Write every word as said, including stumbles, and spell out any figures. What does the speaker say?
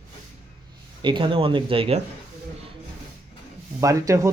এখানেও অনেক জায়গা। বাড়িটা।